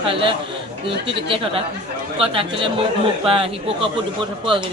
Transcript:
ဖၣ်လၢ သုတကဲထီၣ်တၢ်ကီတၢ်ခဲလၢမိၢ်ပၢ်ဟံၣ်ဖိဃီဖိဒူၣ်ဖိထၢဖိအဂ့ၢ်.